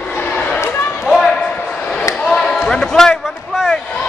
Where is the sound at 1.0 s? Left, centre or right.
Centre.